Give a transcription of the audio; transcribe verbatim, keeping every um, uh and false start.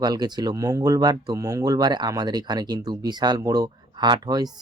কালকে ছিল মঙ্গলবার, তো মঙ্গলবারে আমাদের এখানে কিন্তু বিশাল বড় হাট হয়।